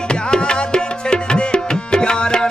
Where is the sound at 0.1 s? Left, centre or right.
Left.